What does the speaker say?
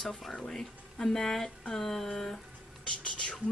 So far away. I'm at